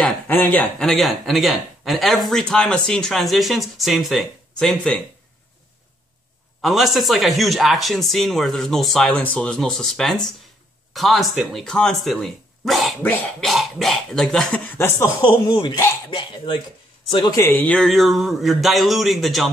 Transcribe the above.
And again, and again, and again. And every time a scene transitions, same thing. Same thing. Unless it's like a huge action scene where there's no silence, so there's no suspense. Constantly, constantly. Like that, that's the whole movie. Like, it's like, okay, you're diluting the jump.